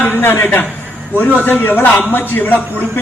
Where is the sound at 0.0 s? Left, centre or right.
Left.